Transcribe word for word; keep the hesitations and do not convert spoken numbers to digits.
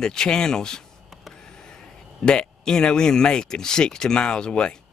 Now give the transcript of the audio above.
The channels that, you know, in Macon, sixty miles away.